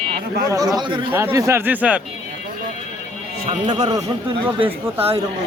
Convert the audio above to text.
হ্যাঁ, জি স্যার, জি স্যার। সামনে বার রসুন তুলবো, বেচবো, তাও এরকম।